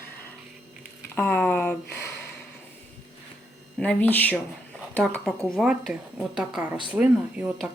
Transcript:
А навіщо так пакувати отака рослина і отака?